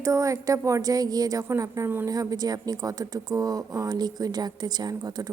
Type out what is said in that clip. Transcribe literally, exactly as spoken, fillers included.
তো একটা পর্যায়ে গিয়ে যখন আপনার মনে হবে যে আপনি কতটুকু লিকুইড রাখতে চান, কতটুকু।